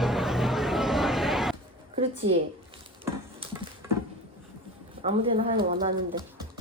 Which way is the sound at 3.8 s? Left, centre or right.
Centre.